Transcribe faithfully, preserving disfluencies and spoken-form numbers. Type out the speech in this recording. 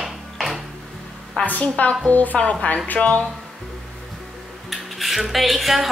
把杏鲍菇放入盘中，准备一根。